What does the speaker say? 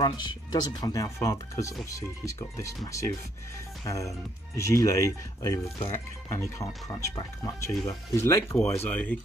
Crunch doesn't come down far because obviously he's got this massive gilet over the back and he can't crunch back much either. His leg wise though, he can